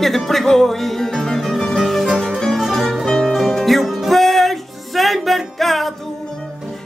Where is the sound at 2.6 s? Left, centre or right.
Centre.